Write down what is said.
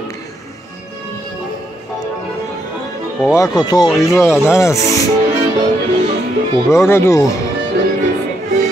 Ovako to izgleda danas u Beogradu.